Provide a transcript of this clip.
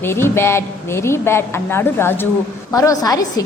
Very bad, very bad అన్నాడు రాజు. మరోసారి.